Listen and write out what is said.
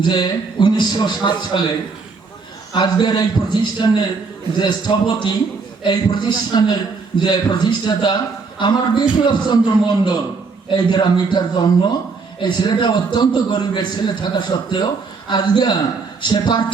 যে 1907 সালে আজকের এই প্রতিষ্ঠানের যে স্থপতি, এই প্রতিষ্ঠানের যে প্রতিষ্ঠাতা আমার বিপ্লব চন্দ্র মণ্ডল, এই গ্রামে তার জন্ম। এই ছেলেটা অত্যন্ত গরিবের ছেলে থাকা সত্ত্বেও আজকে সে।